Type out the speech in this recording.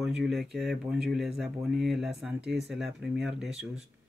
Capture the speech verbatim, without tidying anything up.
Bonjour les cœurs, bonjour les abonnés. La santé, c'est la première des choses.